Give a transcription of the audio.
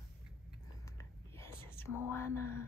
Yes, it's Moana.